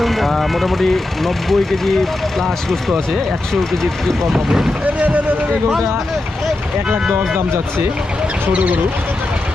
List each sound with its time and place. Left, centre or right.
0.0 s speech: centre
4.3 s speech: centre
8.5 s speech: right